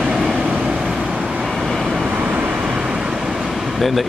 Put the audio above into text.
Then the